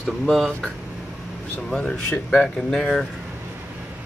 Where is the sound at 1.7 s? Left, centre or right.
Centre.